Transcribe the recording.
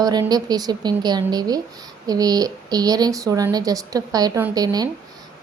Over India free షిప్పింగ్కే అండి ఇవి. ఇవి ఇయర్ రింగ్స్ చూడండి, జస్ట్ 529.